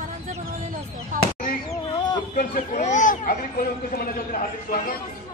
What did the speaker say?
पानांचं बनवलेलं असतं. उत्कर्ष कोळी, आगरी कोळी उत्कर्ष मंडळाच्या वतीने हार्दिक स्वागत.